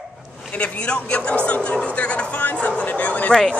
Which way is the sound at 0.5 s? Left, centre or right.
Left.